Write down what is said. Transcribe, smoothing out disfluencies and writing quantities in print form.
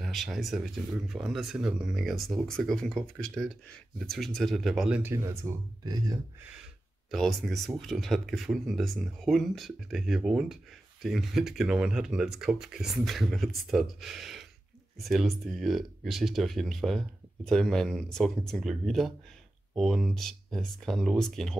Ja, scheiße, habe ich den irgendwo anders hin, habe noch meinen ganzen Rucksack auf den Kopf gestellt. In der Zwischenzeit hat der Valentin, also der hier, draußen gesucht und hat gefunden, dass ein Hund, der hier wohnt, den mitgenommen hat und als Kopfkissen benutzt hat. Sehr lustige Geschichte auf jeden Fall. Jetzt habe ich meinen Socken zum Glück wieder und es kann losgehen.